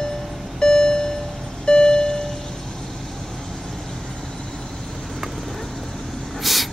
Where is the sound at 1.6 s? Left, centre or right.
Left.